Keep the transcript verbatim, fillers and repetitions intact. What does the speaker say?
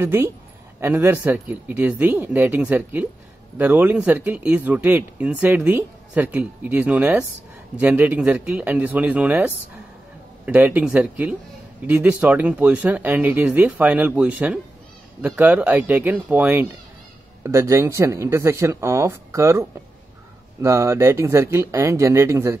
The another circle, it is the directing circle. The rolling circle is rotate inside the circle. It is known as generating circle and this one is known as directing circle. It is the starting position and it is the final position. The curve I taken point, the junction intersection of curve, the directing circle and generating circle.